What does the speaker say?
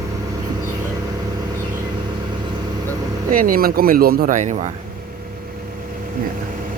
เอ๊ะนี่มันก็ไม่รวมเท่าไหร่นี่หว่า เนี่ย